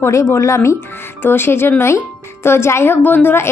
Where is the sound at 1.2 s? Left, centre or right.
Left.